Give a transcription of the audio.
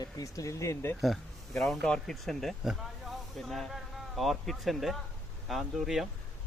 Peace lily ഉണ്ട്, ground orchids ഉണ്ട്, പിന്നെ ഓർക്കിഡ്സ് ഉണ്ട്, ആന്തൂറിയം.